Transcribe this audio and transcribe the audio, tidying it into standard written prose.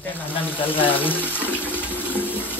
अंडा निकल रहा है अभी।